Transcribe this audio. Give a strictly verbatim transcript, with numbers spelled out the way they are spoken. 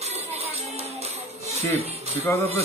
Shape, because of the